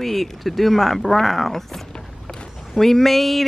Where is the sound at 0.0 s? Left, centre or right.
Centre.